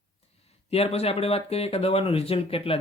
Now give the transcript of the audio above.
ત્યાર પછી આપણે વાત કરીએ કે દવાનું રિઝલ્ટ કેટલા